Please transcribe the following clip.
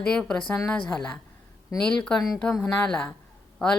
महादेव प्रसन्न झाला. नीलकंठ म्हणाला.